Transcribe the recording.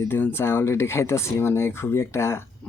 দেখুন চা অলরেডি খাইতেছি, মানে খুবই একটা।